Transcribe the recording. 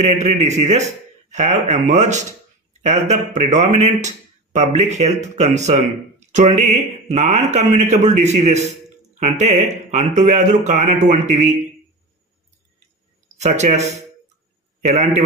Respiratory diseases have emerged as the predominant public health concern. చూడండి, non communicable diseases అంటే అంటువ్యాధులు కానటువంటివి, such as ఎలాంటి?